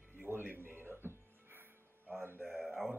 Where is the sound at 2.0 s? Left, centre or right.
Right.